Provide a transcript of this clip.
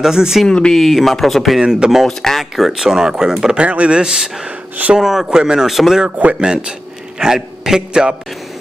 Doesn't seem to be, in my personal opinion, the most accurate sonar equipment, but apparently this sonar equipment, or some of their equipment, had picked up.